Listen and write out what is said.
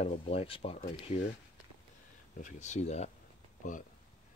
Kind of a blank spot right here. I don't know if you can see that, but.